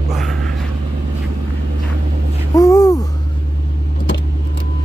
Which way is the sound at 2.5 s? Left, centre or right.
Centre.